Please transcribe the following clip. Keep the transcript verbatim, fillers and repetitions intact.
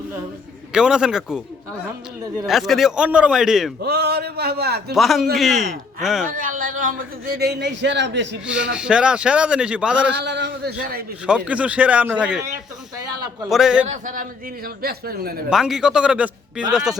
কেমন আছেন কাকু? আলহামদুলিল্লাহ। আজকে দিয়ে অন্যরকম আইডিম। ওরে বাবা, তুমি বাঙ্গি, হ্যাঁ। আল্লাহর রহমতে যেটাই নেই সেরা বেশি পুরোনা। সেরা সেরা জিনিসই বাজারে। আল্লাহর রহমতে সেরাই বেশি। সবকিছু সেরা আপনার থাকে। সেরা এতক্ষণ তাই আলাপ করলাম। পরে সেরা সেরা আমি জিনিস আমার বেশ পারব না। বাঙ্গি কত করে পিস বেচতেছেন?